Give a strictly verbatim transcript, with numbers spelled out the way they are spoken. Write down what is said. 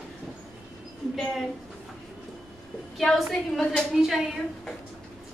Dad, क्या उसे हिम्मत रखनी चाहिए?